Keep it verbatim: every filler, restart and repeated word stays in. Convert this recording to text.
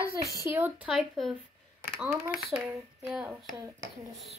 Has a shield type of armor, so yeah, also you can just